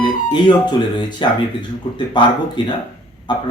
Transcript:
এই অঞ্চলে রয়েছি, আমি অ্যাপ্লিকেশন করতে পারবো কিনা? আপনারা।